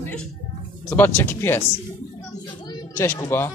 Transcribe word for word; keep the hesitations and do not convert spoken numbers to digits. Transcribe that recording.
Zobaczcie, jaki pies. Cześć, Kuba.